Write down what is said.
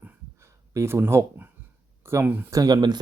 ปี 06 เครื่องยนต์เบน